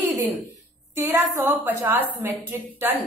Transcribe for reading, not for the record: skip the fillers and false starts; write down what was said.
दिन 1350 matric ton.